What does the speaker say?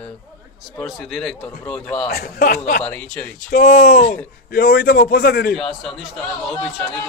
Sportski direktor broj 2, Bruno Baričević. To! I ovo idemo u pozadini. Ja sam ništa nego običan.